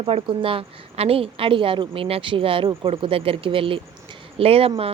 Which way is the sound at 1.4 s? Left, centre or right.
Right.